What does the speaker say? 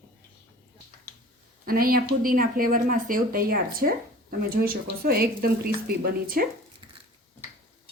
અને અહીંયા ફુદીના ફ્લેવરમાં સેવ તૈયાર છે. તમે જોઈ શકો છો, એકદમ ક્રિસ્પી બની છે.